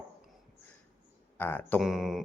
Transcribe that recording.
ตรง